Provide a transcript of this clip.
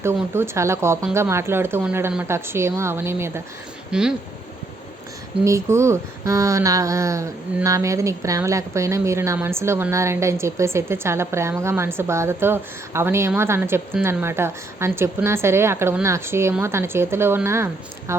ఉంటూ చాలా కోపంగా మాట్లాడుతూ ఉన్నాడు అనమాట అక్షయ్ ఏమో అవని మీద. నీకు నా మీద నీకు ప్రేమ లేకపోయినా మీరు నా మనసులో ఉన్నారండి అని చెప్పేసి అయితే చాలా ప్రేమగా మనసు బాధతో అవని ఏమో తను చెప్తుందనమాట. అని చెప్పినా సరే అక్కడ ఉన్న అక్షయ్ ఏమో తన చేతిలో ఉన్న.